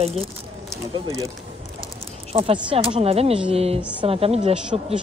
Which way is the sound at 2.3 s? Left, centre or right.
Centre.